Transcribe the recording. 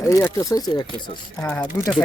এই একটা সাইজ, এই একটা সাইজ। হ্যাঁ হ্যাঁ, দুইটা।